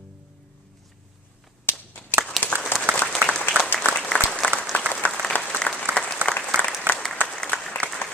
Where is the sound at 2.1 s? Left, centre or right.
Left.